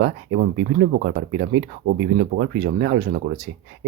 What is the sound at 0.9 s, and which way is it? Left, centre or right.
Speech, right.